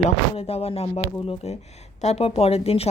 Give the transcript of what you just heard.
Block করে দেওয়া নাম্বারগুলোকে। তারপর পরের দিন।